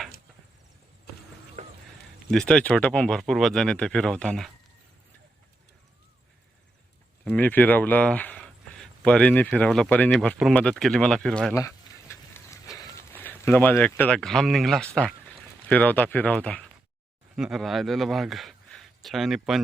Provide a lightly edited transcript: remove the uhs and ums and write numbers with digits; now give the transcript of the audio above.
दिसतंय छोटं पण भरपूर वजन येतं फिरवताना. मी फिरवलं, परीने फिरवलं. परीने भरपूर मदत केली मला फिरवायला. जर माझ्या एकट्याचा घाम निघाला असता फिरवता फिरवता. राहिलेला भाग छायानी पण.